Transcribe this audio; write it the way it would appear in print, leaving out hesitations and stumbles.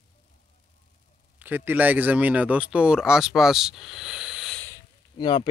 खेती लायक ज़मीन है दोस्तों। और आसपास यहाँ पे।